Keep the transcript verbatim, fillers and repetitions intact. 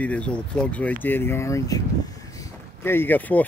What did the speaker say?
There's all the plugs right there, the orange. Okay, you got four.